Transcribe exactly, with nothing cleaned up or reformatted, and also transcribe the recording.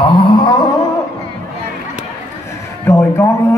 Đó. Rồi con ơi.